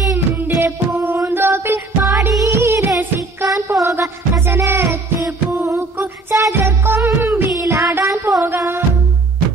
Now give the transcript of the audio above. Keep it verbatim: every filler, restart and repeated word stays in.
പൂന്തോപ്പിൽ പാടി രസിക്കാൻ പോകാം. ഹസനത്ത് പൂക്കു സജർ കൊമ്പിലാടാൻ പോകാം.